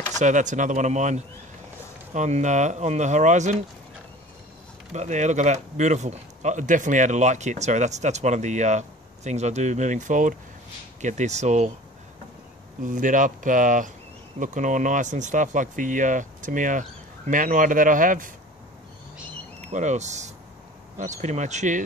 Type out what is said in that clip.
So that's another one of mine on the horizon. But there, look at that, beautiful. I definitely add a light kit. Sorry, that's one of the things I do moving forward. Get this all lit up, looking all nice and stuff, like the Tamiya Mountain Rider that I have. What else? That's pretty much it.